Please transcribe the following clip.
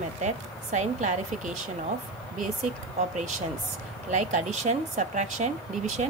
Method, sign clarification of basic operations like addition, subtraction, division.